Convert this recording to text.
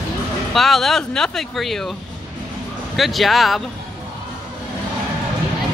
Wow, that was nothing for you. Good job.